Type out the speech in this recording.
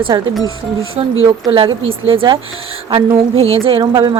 ছাড়াতে ভীষণ বিরক্ত লাগে, পিছলে যায় আর নখ ভেঙে যায় এরমভাবে।